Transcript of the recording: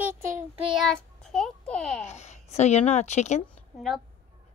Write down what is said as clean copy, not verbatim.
To be a chicken. So you're not a chicken? Nope.